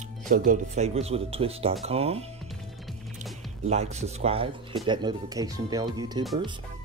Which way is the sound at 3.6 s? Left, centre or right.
Centre.